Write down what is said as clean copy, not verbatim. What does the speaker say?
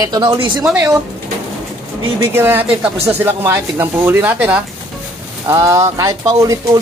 Ito na uli si Mame, oh. Bibigyan na natin, tapos na sila kumain. Tignan po uli natin, ha. Kahit pa ulit-ulit.